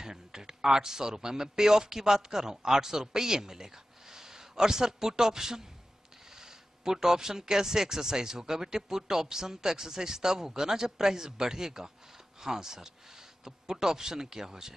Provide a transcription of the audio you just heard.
800 रुपए में पे ऑफ की बात कर रहा हूं, 800 रुपए ये मिलेगा। और sir put option, put option कैसे एक्सरसाइज होगा बेटे? पुट ऑप्शन तो एक्सरसाइज तब होगा ना जब प्राइस बढ़ेगा। हाँ सर, तो पुट ऑप्शन क्या हो जाएगा?